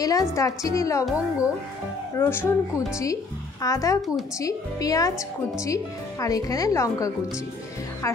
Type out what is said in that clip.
এলাচ, দারচিনি, লবঙ্গ, রসুন কুচি, আদা কুচি, পেঁয়াজ কুচি আর এখানে লঙ্কা কুচি। আর